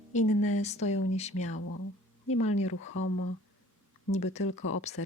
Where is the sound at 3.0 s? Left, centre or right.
Left.